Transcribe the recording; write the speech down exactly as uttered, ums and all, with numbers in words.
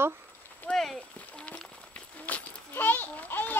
Wait. Hey,